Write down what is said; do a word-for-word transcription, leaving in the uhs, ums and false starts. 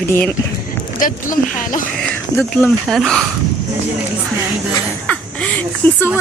بنين. بدات تظلم حاله. بدات تظلم حاله. جينا جلسنا عند. نصور.